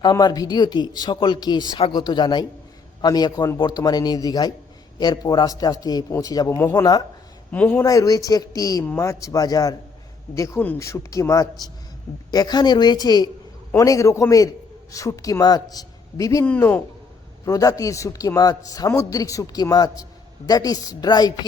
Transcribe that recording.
আমার ভিডিওতে সকলকে স্বাগত জানাই। আমি এখন বর্তমানে নিউ দীঘায়। এরপর আস্তে আস্তে পৌঁছে যাব মোহনা। মোহনায় রয়েছে একটি মাছ বাজার। দেখুন শুটকি মাছ, এখানে রয়েছে অনেক রকমের শুটকি মাছ, বিভিন্ন প্রজাতির শুটকি মাছ, সামুদ্রিক শুটকি মাছ, that is dry.